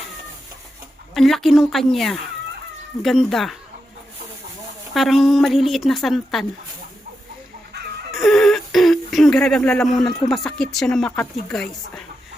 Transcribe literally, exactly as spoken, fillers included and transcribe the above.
Ang laki nung kanya. Ang ganda. Parang maliliit na santan. Grabe ang lalamunan ko. Masakit siya na makati, guys.